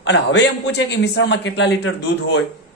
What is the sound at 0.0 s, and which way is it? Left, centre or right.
A man's voice, left.